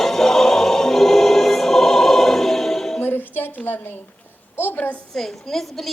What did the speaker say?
Мерехтять лани. Образ цей не зблід.